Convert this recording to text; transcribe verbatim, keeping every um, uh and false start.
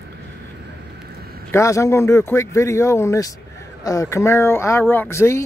Guys, I'm going to do a quick video on this uh, Camaro I R O C Z.